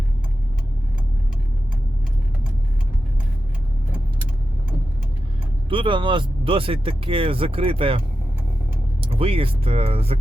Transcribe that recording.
Тут у нас досить таки закрите виїзд.